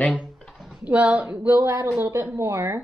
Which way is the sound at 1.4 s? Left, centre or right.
Right.